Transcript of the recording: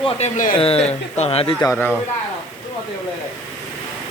รั่วเต็มเลย เออ ต้องหาที่จอดเรา ไม่ได้หรอกรั่วเต็มเลย